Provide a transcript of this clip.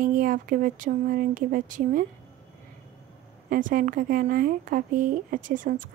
आपके बच्चों में और इनकी बच्ची में, ऐसा इनका कहना है। काफ़ी अच्छे संस्कार।